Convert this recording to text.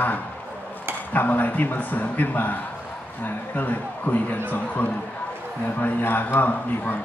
าง ทำอะไรที่มันเสริมขึ้นมานะก็เลยคุยกันสองคน นะภรรยาก็มีความ